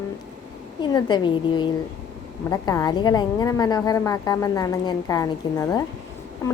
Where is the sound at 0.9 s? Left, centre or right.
Centre.